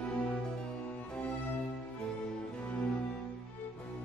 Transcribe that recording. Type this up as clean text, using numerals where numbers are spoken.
(no speech)